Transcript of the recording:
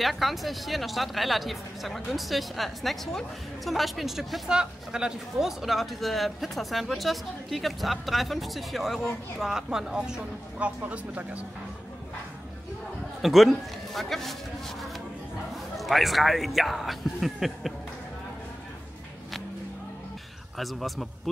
Der kann sich hier in der Stadt relativ, ich sag mal, günstig Snacks holen. Zum Beispiel ein Stück Pizza, relativ groß, oder auch diese Pizza-Sandwiches. Die gibt es ab 3,50, 4 Euro. Da hat man auch schon brauchbares Mittagessen. Einen guten? Danke. Beiß rein, ja! Also was man